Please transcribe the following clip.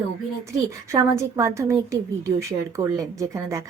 অভিনেত্রী সামাজিক মাধ্যমে একটি ভিডিও শেয়ার করলেন, যেখানে দেখা